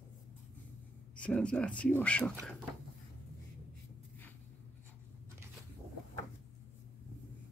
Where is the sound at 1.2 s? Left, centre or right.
Centre.